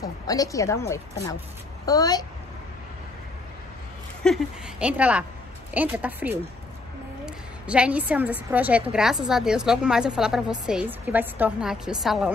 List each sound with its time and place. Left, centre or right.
0.0 s a woman's voice: centre
4.2 s a woman's voice: centre